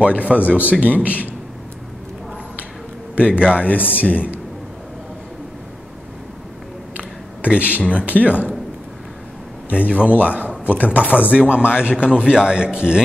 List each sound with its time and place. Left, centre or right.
0.0 s speech: right
3.2 s speech: right
3.8 s speech: left
7.4 s speech: right
9.7 s a man's voice: right
10.6 s a man's voice: left
10.9 s a man's voice: right